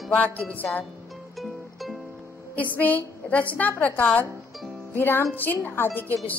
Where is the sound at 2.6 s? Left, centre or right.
Left.